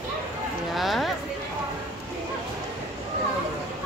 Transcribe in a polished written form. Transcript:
Yeah.